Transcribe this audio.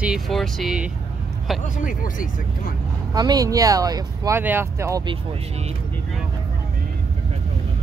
4C. Oh, so many 4Cs. Come on. I mean, yeah, like, why they have to all be 4C?